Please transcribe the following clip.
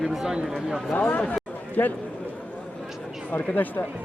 Elimizden geleni yaptık. Gel. Arkadaşlar.